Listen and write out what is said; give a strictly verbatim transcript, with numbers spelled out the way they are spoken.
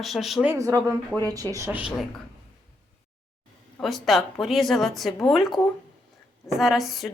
Шашлик, зробимо курячий шашлик. Ось так, порізала цибульку. Зараз сюди.